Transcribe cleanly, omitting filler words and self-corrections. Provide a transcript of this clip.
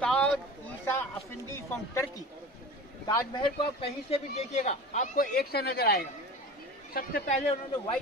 Taj Isa Effendi from Turkey. Taj Mahal को आप कहीं से भी देखिएगा, आपको एक सा नजर आएगा। सबसे पहले उन्होंने व्हाइट।